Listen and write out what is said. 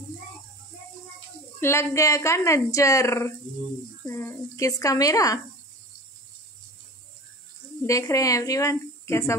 लग गया का नजर? किसका, मेरा? देख रहे हैं एवरीवन कैसा।